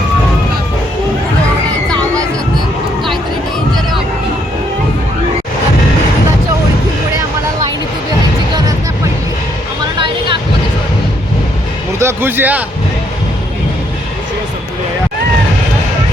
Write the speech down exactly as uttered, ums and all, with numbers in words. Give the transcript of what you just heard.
ओरडायचा आवाज येतोय, खूप काहीतरी डेंजर आहे वाटतं. मृदुलाच्या ओळखीमुळे आम्हाला लाईनीत उभी राहायची गरज नाही पडली, आम्हाला डायरेक्ट आतमध्ये सोडलं. मुर्दा खुश या.